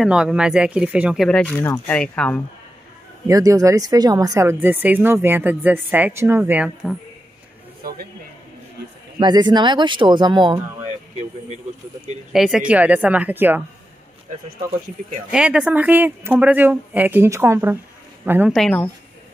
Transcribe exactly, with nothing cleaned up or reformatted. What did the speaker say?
Nove, mas é aquele feijão quebradinho. Não, peraí, calma. Meu Deus, olha esse feijão, Marcelo. dezesseis e noventa, dezessete e noventa. Esse é o vermelho. Esse aqui é Mas esse não é gostoso, amor. Não, é porque o vermelho gostoso é aquele de É esse aqui, ó, dessa marca aqui, ó. É, são uns pacotinhos pequenos. É, dessa marca aí, com o Brasil. É que a gente compra. Mas não tem, não.